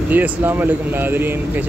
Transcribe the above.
जी अस्सलाम वालेकुम नाज़रीन।